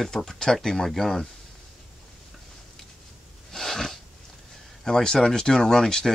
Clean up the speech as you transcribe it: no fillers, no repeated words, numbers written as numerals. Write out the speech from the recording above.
For protecting my gun. And like I said, I'm just doing a running stitch.